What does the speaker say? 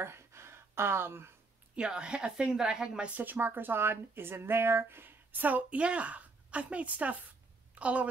You know, a thing that I hang my stitch markers on is in there. So yeah, I've made stuff all over.